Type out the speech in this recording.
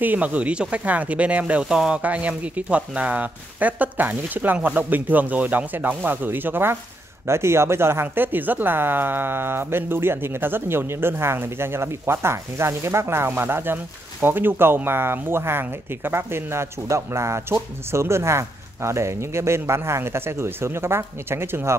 Khi mà gửi đi cho khách hàng thì bên em đều cho các anh em kỹ thuật là test tất cả những cái chức năng hoạt động bình thường rồi đóng sẽ đóng và gửi đi cho các bác. Đấy thì bây giờ là hàng Tết thì rất là bên bưu điện thì người ta rất là nhiều những đơn hàng này bây giờ là bị quá tải, thành ra những cái bác nào mà đã có cái nhu cầu mà mua hàng ấy, thì các bác nên chủ động là chốt sớm đơn hàng để những cái bên bán hàng người ta sẽ gửi sớm cho các bác, nhưng tránh cái trường hợp.